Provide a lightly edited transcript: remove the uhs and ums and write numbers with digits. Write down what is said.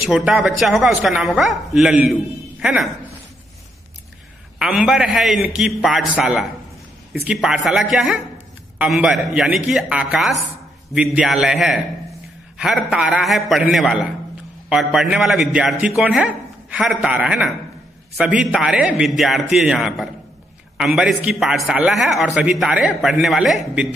छोटा बच्चा होगा उसका नाम होगा लल्लू, है ना। अंबर है इनकी पाठशाला। इसकी पाठशाला क्या है? अंबर, यानी कि आकाश विद्यालय है। हर तारा है पढ़ने वाला, और पढ़ने वाला विद्यार्थी कौन है? हर तारा, है ना। सभी तारे विद्यार्थी है यहाँ पर। अंबर इसकी पाठशाला है और सभी तारे पढ़ने वाले विद्यार्थी।